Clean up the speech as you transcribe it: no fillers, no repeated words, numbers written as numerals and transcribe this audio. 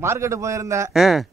Market போயிருந்தேன்.